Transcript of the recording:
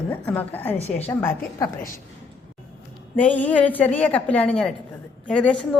നമുക്ക് അതിനുശേഷം ബാക്കി പ്രിപ്പറേഷൻ. ഈ ഒരു ചെറിയ കപ്പിലാണ് ഞാൻ എടുത്തത്. ഏകദേശം.